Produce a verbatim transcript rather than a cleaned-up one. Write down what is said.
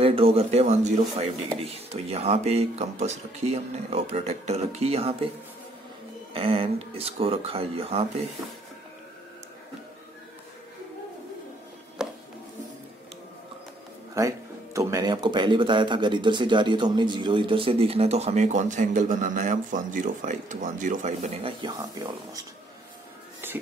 Draw करते हैं एक सौ पाँच डिग्री। तो यहाँ पे एक कंपास रखी हमने और प्रोटेक्टर रखी यहाँ पे, एंड इसको रखा यहाँ पे, राइट। तो मैंने आपको पहले ही बताया था अगर इधर से जा रही है तो हमने जीरो इधर से देखना है, तो हमें कौन सा एंगल बनाना है अब एक सौ पाँच, तो एक सौ पाँच बनेगा यहाँ पे ऑलमोस्ट, ठीक।